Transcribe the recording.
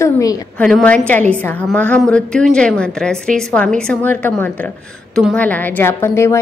तुम्ही हनुमान चालीसा, महामृत्युंजय मंत्र, श्री स्वामी समर्थ मंत्र, तुम्हाला ज्या पण.